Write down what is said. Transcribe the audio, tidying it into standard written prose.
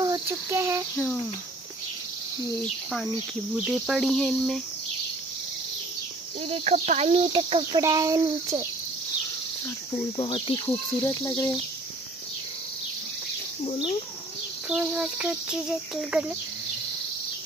हो चुके हैं। हाँ, ये पानी की बूंदें पड़ी हैं इनमें। ये देखो पानी तक पड़ा है नीचे। और फूल बहुत ही खूबसूरत लग रहे हैं। बोलो। फूल बहुत खूबसूरत लग रहे।